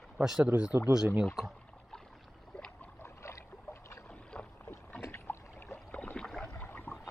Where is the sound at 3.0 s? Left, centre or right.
Left.